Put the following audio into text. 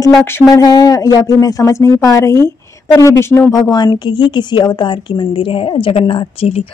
लक्ष्मण है या फिर मैं समझ नहीं पा रही, पर ये विष्णु भगवान की ही किसी अवतार की मंदिर है, जगन्नाथ जी लिखा।